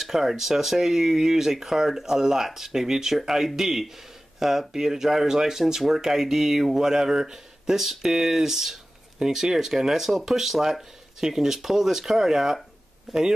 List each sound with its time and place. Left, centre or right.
0.0 s speech: centre